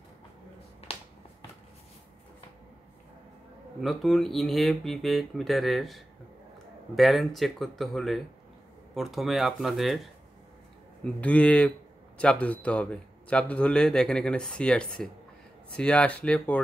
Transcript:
নতুন ইনহে প্রিপেড মিটারের balance check করতে হলে প্রথমে আপনাদের দুয়ে চাপ দিয়ে ধরতে হবে। চাপ দিয়ে ধরলে দেখেন এখানে সি আসছে। সি আসলে পরে।